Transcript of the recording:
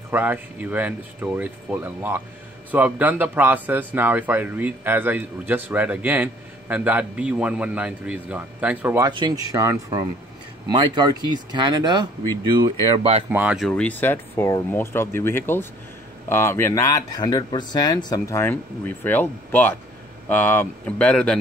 Crash event storage full and lock. So I've done the process. Now if I read as I just read again, and that B1193 is gone. Thanks for watching. Sean from MyCarKeys Canada. We do airbag module reset for most of the vehicles. We are not 100%, sometimes we fail, but better than